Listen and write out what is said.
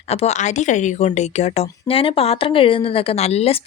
അപ്പോൾ അരി കഴുകിക്കൊണ്ടിരിക്കുക കേട്ടോ. ഞാൻ പാത്രം കഴുകുന്നതൊക്കെ നല്ല